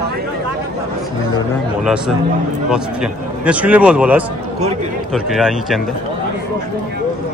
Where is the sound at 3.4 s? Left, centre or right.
Centre.